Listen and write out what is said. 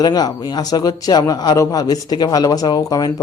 সুতরাং আমি আশা করছি আমরা আরও বেশি থেকে ভালোবাসা পাবো, কমেন্ট।